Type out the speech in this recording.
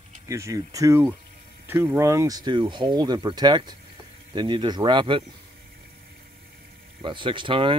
Gives you two rungs to hold and protect. Then you just wrap it about 6 times.